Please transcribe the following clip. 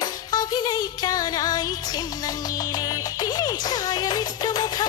അഭിനയിക്കാനായി ചെന്നങ്ങിനെ പിന്നെ ചായമിട്ടു മുഖം.